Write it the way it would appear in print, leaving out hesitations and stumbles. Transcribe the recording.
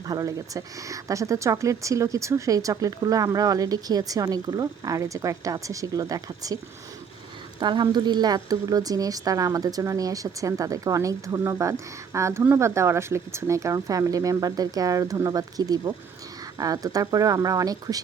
ভালো লেগেছে। তার সাথে চকলেট ছিল কিছু, সেই চকলেটগুলো আমরা অলরেডি খেয়েছি অনেকগুলো, আর এই যে কয়েকটা আছে সেগুলো দেখাচ্ছি। তো আলহামদুলিল্লাহ এতগুলো জিনিস তারা আমাদের জন্য নিয়ে এসেছেন, তাদেরকে অনেক ধন্যবাদ। ধন্যবাদ দেওয়ার আসলে কিছু নেই, কারণ ফ্যামিলি মেম্বারদেরকে আর ধন্যবাদ কি দিব। তো তারপরেও আমরা অনেক খুশি।